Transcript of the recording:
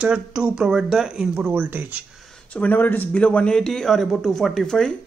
To provide the input voltage. So whenever it is below 180 or above 245,